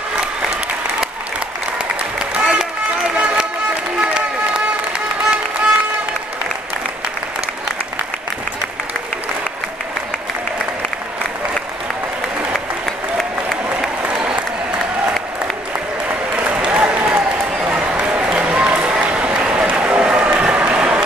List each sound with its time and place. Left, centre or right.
2.4 s run: centre
4.0 s music: right
16.1 s applause: right
17.9 s a sound: right
19.7 s run: right
20.4 s applause: right